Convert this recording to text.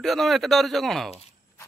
ତମେ ଏତେ ଡରୁଛ କ'ଣ ହବ?